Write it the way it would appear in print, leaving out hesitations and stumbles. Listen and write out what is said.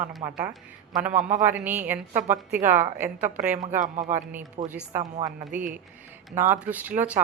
అనమాట. మనం అమ్మవారిని ఎంత భక్తిగా, ఎంత ప్రేమగా అమ్మవారిని పూజిస్తాము అన్నది నా దృష్టిలో.